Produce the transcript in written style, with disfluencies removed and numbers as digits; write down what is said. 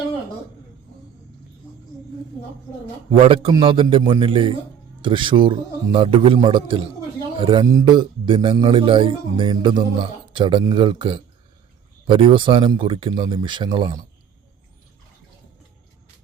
വടക്കുംനാഥന്റെ മുന്നിലെ തൃശൂർ നടുവിൽ മഠത്തിൽ 2 ദിനങ്ങളിലായി നീണ്ടുനിന്ന ചടങ്ങുകൾക്ക് പര്യവസാനം കുറിക്കുന്ന നിമിഷങ്ങളാണ്.